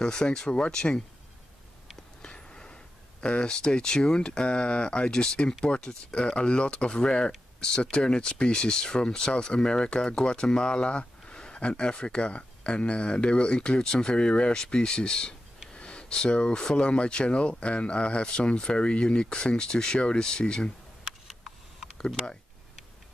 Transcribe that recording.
So thanks for watching. Stay tuned. I just imported a lot of rare Saturniid species from South America, Guatemala and Africa, and they will include some very rare species. So follow my channel and I have some very unique things to show this season. Goodbye.